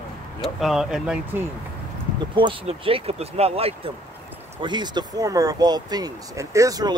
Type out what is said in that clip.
Yep. And 19. The portion of Jacob is not like them, for he's the former of all things, and Israel.